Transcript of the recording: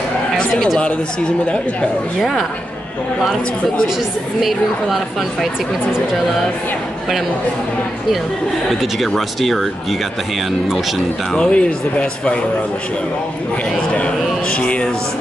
I also get a lot of the season without your powers. Yeah. A lot of, which has made room for a lot of fun fight sequences, which I love. But I'm, you know. But did you get rusty, or you got the hand motion down? Chloe is the best fighter on the show, hands down. She is.